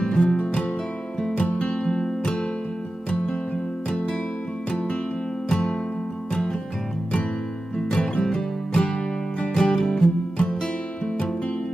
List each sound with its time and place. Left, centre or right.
0.0 s music: centre
1.5 s music: left
3.8 s music: left
7.8 s music: centre